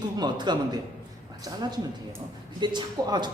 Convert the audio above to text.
부분 어떻게 하면 돼요? 잘라주면 돼요. 근데 자꾸 아,